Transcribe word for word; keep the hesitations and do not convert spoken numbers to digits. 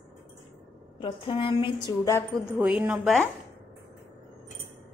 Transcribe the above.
ପ୍ରଥମେ ଆମେ ଚୁଡ଼ାକୁ ଧୋଇ ନେବା।